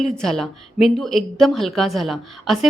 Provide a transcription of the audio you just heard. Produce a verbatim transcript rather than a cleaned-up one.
झाला, मेंदू एकदम हलका झाला असे.